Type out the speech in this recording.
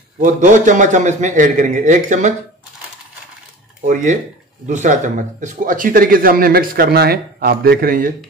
वो 2 चम्मच हम इसमें ऐड करेंगे, 1 चम्मच और ये दूसरा चम्मच। इसको अच्छी तरीके से हमने मिक्स करना है। आप देख रहे हैं ये।